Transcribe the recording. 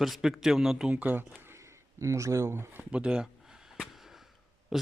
Перспективна думка, можливо, буде.